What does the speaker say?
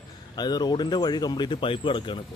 അതായത് റോഡിന്റെ വഴി കംപ്ലീറ്റ് പൈപ്പ് കിടക്കുകയാണ് ഇപ്പോൾ.